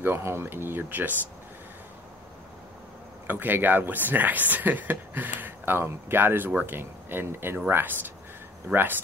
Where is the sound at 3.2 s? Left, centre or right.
Right.